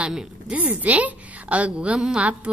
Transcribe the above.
This is it. अगर आप।